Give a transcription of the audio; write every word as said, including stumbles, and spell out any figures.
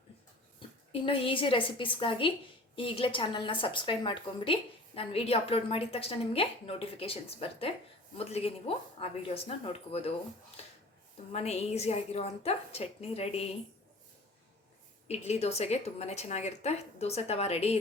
ಇನ್ನು ಈಸಿ ರೆಸಿಪೀಸ್ಗಾಗಿ ಈಗಲೇ ಚಾನಲ್ನ ಸಬ್ಸ್ಕ್ರೈಬ್ ಮಾಡ್ಕೊಂಬಿಡಿ. ನಾನು ವೀಡಿಯೋ ಅಪ್ಲೋಡ್ ಮಾಡಿದ ತಕ್ಷಣ ನಿಮಗೆ ನೋಟಿಫಿಕೇಷನ್ಸ್ ಬರುತ್ತೆ. ಮೊದಲಿಗೆ ನೀವು ಆ ವೀಡಿಯೋಸ್ನ ನೋಡ್ಕೋಬೋದು. ತುಂಬಾ ಈಸಿಯಾಗಿರುವಂಥ ಚಟ್ನಿ ರೆಡಿ. ಇಡ್ಲಿ ದೋಸೆಗೆ ತುಂಬಾ ಚೆನ್ನಾಗಿರುತ್ತೆ. ದೋಸೆ ತವಾ ರೆಡಿ.